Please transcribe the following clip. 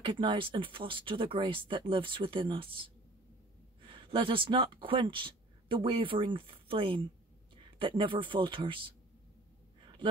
Recognize and foster the grace that lives within us. Let us not quench the wavering flame that never falters.